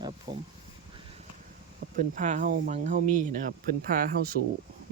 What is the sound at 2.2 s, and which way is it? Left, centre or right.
Speech, right.